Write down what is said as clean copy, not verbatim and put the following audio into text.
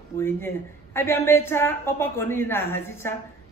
Wee nye ya. Abịa mechaa ọgbakọ niile ahazicha.